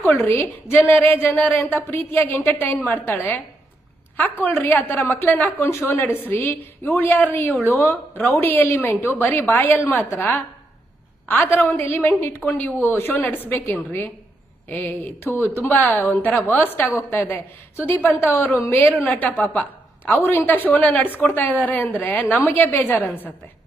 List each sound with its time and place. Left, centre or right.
0.3 s a woman's voice: left
7.7 s a woman's voice: left
8.2 s a woman's voice: left
12.4 s a woman's voice: left
14.7 s a woman's voice: left
18.9 s a woman's voice: left
20.2 s a woman's voice: left
20.7 s a woman's voice: left
21.0 s a woman's voice: left
22.5 s a woman's voice: left